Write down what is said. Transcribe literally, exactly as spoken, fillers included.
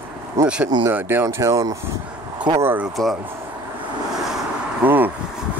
I'm just hitting uh, downtown core of uh, mm.